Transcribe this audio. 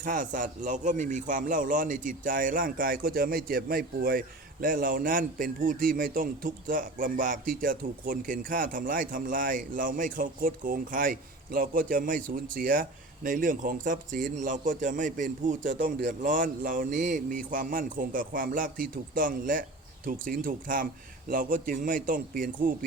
ฆ่าสัตว์ เราก็ไม่มีความเร่าร้อนในจิตใจ ร่างกายก็จะไม่เจ็บไม่ป่วย และเรานั้นเป็นผู้ที่ไม่ต้องทุกข์ลำบากที่จะถูกคนเข่นฆ่าทำร้ายทำลาย เราไม่เข้าคดโกงใคร เราก็จะไม่สูญเสียในเรื่องของทรัพย์สิน เราก็จะไม่เป็นผู้จะต้องเดือดร้อน เรานี้มีความมั่นคงกับความรักที่ถูกต้องและถูกศีลถูกธรรม เราก็จึงไม่ต้องเปลี่ยนคู่